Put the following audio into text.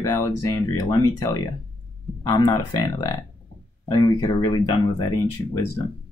Alexandria, let me tell you, I'm not a fan of that. I think we could have really done with that ancient wisdom.